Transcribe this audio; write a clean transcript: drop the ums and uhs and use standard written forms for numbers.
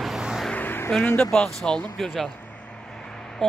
Önündə bağ salınıb gözəl.